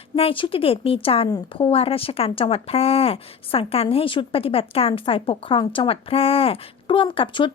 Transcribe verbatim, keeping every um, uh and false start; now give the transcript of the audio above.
นายชุติเดชมีจันทร์ผู้ว่าราชการจังหวัดแพร่ สั่งการให้ชุดปฏิบัติการฝ่ายปกครองจังหวัดแพร่ ร่วมกับชุด